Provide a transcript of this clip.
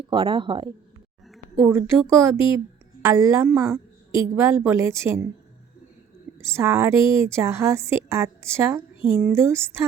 করা হয়। উর্দু কবি আল্লামা ইকবাল বলেছেন, সারে জাহাঁ সে আচ্ছা হিন্দুস্তান।